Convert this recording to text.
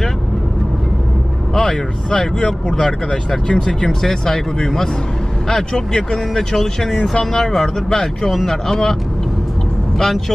Hayır, saygı yok burada arkadaşlar. Kimse kimseye saygı duymaz. Ha, çok yakınında çalışan insanlar vardır belki onlar, ama ben